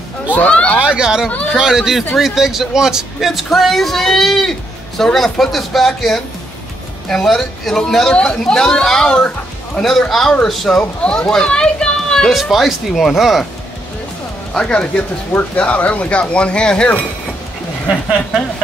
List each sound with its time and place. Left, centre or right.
0.4 s speech: left
0.7 s speech: centre
8.1 s a child's voice: centre
12.3 s speech: centre
14.5 s speech: left